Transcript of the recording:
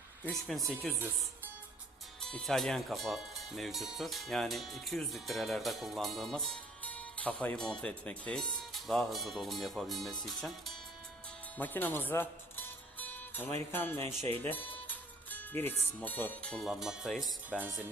3800 İtalyan kafa mevcuttur. Yani 200 litrelerde kullandığımız kafayı monte etmekteyiz. Daha hızlı dolum yapabilmesi için. Makinamızda Amerikan menşeli Brits motor kullanmaktayız. Benzinli.